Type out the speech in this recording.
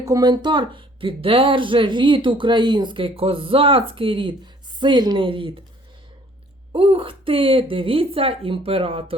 Коментар піддержи рід український, козацький рід, сильний рід. Ух ти, дивіться, імператор.